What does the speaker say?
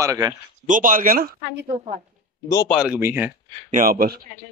Park है, दो park है ना? हाँ जी, दो पार्क। दो पार्क भी हैं यहाँ पर।